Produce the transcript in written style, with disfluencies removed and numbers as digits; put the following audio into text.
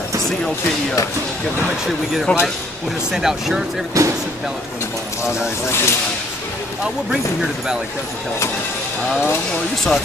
C-O-K-E-R. Okay, we'll make sure we get it right. We're going to send out shirts, everything that says Bellator on the bottom. Oh, nice. Thank you. What brings you here to the Valley, Fresno, California? Well, you saw it.